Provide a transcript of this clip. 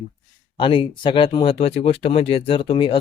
आणि सगळ्यात महत्त्वाची गोष्ट म्हणजे जर तुम्ही